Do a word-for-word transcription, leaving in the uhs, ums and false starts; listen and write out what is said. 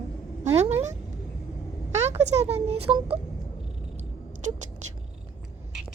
말랑말랑. 아구 잘하네. 손끝 쭉쭉쭉.